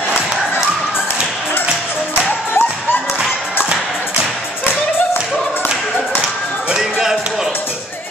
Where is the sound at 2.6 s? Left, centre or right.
Left.